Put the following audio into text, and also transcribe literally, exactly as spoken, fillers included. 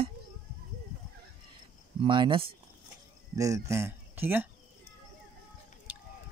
Minus दे देते हैं, ठीक है।